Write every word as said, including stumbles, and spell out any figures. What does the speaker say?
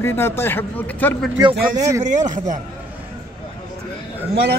لينا طايح أكثر من مية وخمسين ريال خضر. امال.